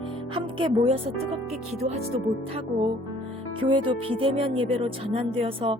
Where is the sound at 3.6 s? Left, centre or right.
Right.